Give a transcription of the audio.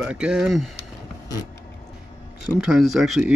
Back in. Sometimes it's actually